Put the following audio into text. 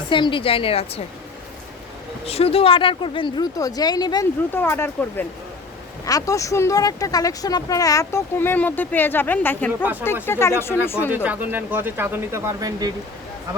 Same ডিজাইনের আছে। শুধু অর্ডার করবেন দ্রুত, যেই নেবেন দ্রুত অর্ডার করবেন। এত সুন্দর একটা কালেকশন আপনারা এত কমের মধ্যে পেয়ে যাবেন। দেখেন, প্রত্যেকটা কালেকশনই সুন্দর। চাদর নেন, গজে চাদর নিতে পারবেন।